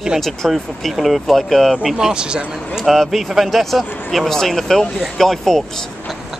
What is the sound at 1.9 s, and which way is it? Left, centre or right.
Speech, centre.